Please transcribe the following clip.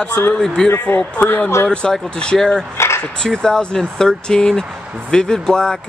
Absolutely beautiful pre-owned motorcycle to share. It's a 2013 Vivid Black.